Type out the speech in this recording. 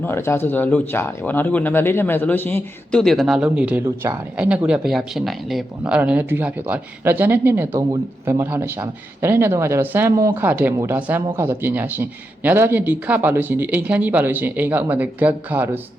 နော်အဲ့တော့ကြားဆိုဆိုလို့ကြားတယ်ပေါ့။နောက်တစ်ခုနံပါတ်၄ထည့်မယ်ဆိုလို့ရှိရင်သူ့တေသနာလုံးနေတယ်လို့ကြားတယ်အဲ့နှစ်ခုတည်းဘယ်ဟာဖြစ်နိုင်လဲပေါ့နော်အဲ့တော့နည်းနည်းတွေးထားဖြစ်သွားတယ်အဲ့တော့ကျန်တဲ့2နဲ့3ကိုဘယ်မှာထားလဲရှာမယ်ကျန်တဲ့2နဲ့3ကကျတော့စမ်းမွန်ခတဲ့မို့ဒါစမ်းမွန်ခဆိုပညာရှင်များသောအားဖြင့်ဒီခပါလို့ရှိရင်ဒီအိမ်ခန်းကြီးပါလို့ရှိရင်အိမ်ကဥပမာဂတ်ခတို့။